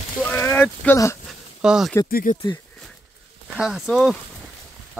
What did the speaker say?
Kala. Ketti, ketti. So,